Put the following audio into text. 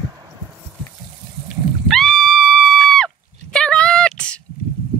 Ah! Carrot!